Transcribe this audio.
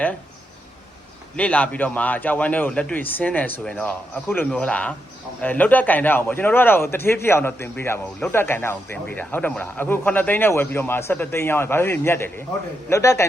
လေ့လာပြီးတော့မှကျောက်ဝိုင်းထဲကိုလက်တွေ့ဆင်းတယ်ဆိုရင်တော့အခုလိုမျိုးဟလားအဲလုပ်တတ်ကိုင်တတ်အောင်ပေါ့။ကျွန်တော်တို့ကတော့သူဌေးဖြစ်အောင်တော့သင်ပေးတာမဟုတ်ဘူး၊လုပ်တတ်ကိုင်တတ်အောင်သင်ပေးတာဟုတ်တယ်မလား။အခု9သိန်းနဲ့ဝယ်ပြီးတော့မှ17သိန်းရောင်းရင်ဘာဖြစ်ဖြစ်မြတ်တယ်လေ။ ဟုတ်တယ်။ လုပ်တတ်ကိုင်။